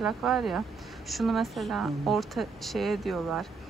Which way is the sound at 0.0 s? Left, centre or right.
Centre.